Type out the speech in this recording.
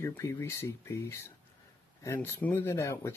Your PVC piece and smooth it out with